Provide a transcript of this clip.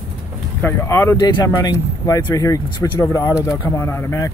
Got your auto daytime running lights right here. You can switch it over to auto, they'll come on automatically.